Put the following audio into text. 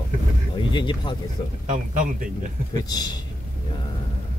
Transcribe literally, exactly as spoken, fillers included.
어, 이제 이제 파악됐어. 가면 가면 돼 이제. 그렇지. 야.